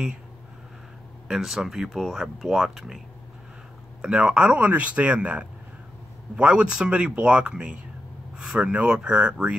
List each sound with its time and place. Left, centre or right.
1.3 s speech: centre
4.0 s speech: centre